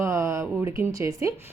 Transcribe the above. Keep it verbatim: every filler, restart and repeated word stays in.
ఉడికించేసి.